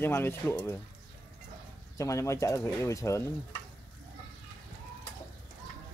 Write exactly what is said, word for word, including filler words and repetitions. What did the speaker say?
ចឹងបានវាឆ្លក់វាចឹងបានខ្ញុំឲ្យចាក់ទៅគ្រីវាច្រើនហ្នឹង។